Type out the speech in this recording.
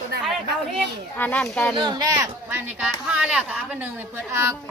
อันนั้นกัน เริ่มแรกวันนี้ก็ห่อแล้วก็เอาไปหนึ่งเลยเปิดออก